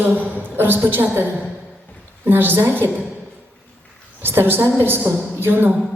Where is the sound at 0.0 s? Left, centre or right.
Right.